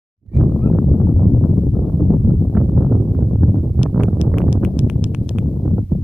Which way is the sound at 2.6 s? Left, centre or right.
Centre.